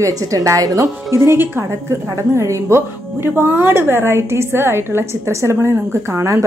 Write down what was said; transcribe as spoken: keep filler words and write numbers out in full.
വെച്ചിട്ടുണ്ടായിരുന്നു. ഇതിലേക്ക് കടക്ക് കടന്നു കഴിയുമ്പോൾ ഒരുപാട് വെറൈറ്റീസ് ആയിട്ടുള്ള ചിത്രശലഭങ്ങളെ നമുക്ക് കാണാൻ.